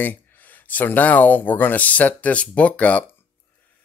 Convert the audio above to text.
So now we're going to set this book up.